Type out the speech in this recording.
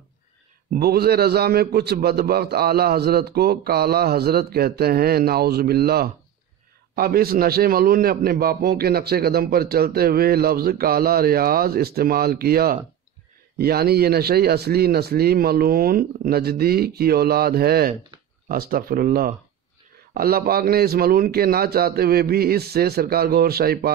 बुग़्ज़ रज़ा में कुछ बदबख्त आला हज़रत को काला हज़रत कहते हैं, नाउज़ुबिल्लाह। अब इस नशे मलून ने अपने बापों के नक्शे कदम पर चलते हुए लफ्ज़ काला रियाज इस्तेमाल किया, यानी ये नशई असली नस्ली मलून नजदी की औलाद है। अस्तगफिरुल्लाह। अल्लाह पाक ने इस मलून के ना चाहते हुए भी इससे सरकार गौहर शाही पाक।